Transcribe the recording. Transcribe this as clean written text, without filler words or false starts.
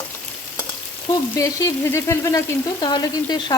খুব বেশি ভেজে ফেলবে না কিন্তু, তাহলে কিন্তু এর স্বাদ।